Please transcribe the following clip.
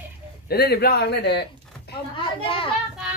Dede di belakang, Dede. Om Arga.